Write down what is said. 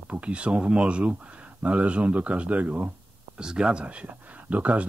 Póki są w morzu, należą do każdego. Zgadza się. Do każdego.